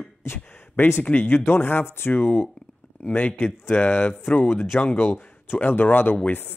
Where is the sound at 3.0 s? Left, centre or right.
Left.